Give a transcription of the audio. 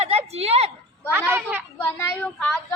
બધા જીએ જ. બનાવ્યું બનાવ્યું ખાવા.